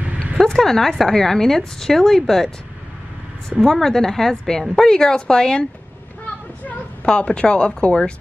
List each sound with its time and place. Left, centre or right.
0.4 s a woman's voice: centre
3.6 s a woman's voice: centre
7.1 s speech: left